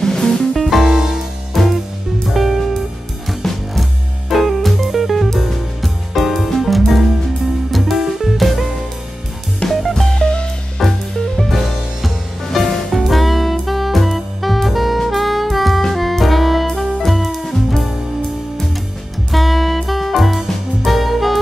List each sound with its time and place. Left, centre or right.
0.0 s music: centre
0.6 s music: centre
1.6 s music: centre
3.4 s music: centre
4.3 s music: centre
9.7 s music: centre
10.1 s music: left
10.8 s music: centre
12.9 s music: centre
19.3 s music: centre